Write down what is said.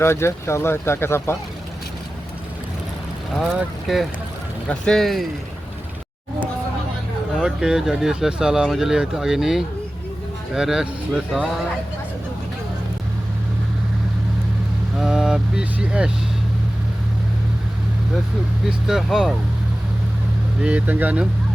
Raja, insyaAllah kita akan sapa. Okey, terima kasih. Okey, jadi selesailah majlis untuk hari ini. Beres selesai. BCH Besuk Pistol Hall di Terengganu.